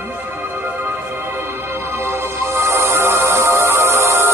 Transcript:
(no speech)